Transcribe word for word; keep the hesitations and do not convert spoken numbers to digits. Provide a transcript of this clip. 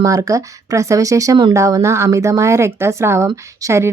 Mark പ്രസവശേഷം ഉണ്ടാവുന്ന അമിതമായ രക്തസ്രാവം, ശരീര.